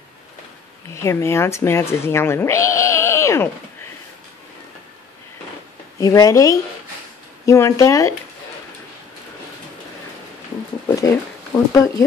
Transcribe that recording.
You hear Mads? Mads is yelling, Meow! You ready? You want that? Over there. What about you?